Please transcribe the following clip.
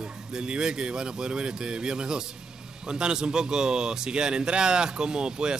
Del nivel que van a poder ver este viernes 12. Contanos un poco si quedan entradas, cómo puede